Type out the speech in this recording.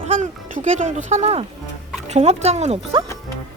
한 두 개 정도 사나? 종합장은 없어?